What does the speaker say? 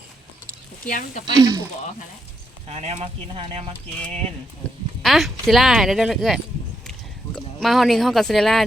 เคียงกับไปน้ำผู้บอกค่ะแหละ หาแนวมากินหาแนวมากิน อ่ะสิล่าให้ได้เด้อเอื้อย มาฮอดนี้เฮาก็สิได้ลา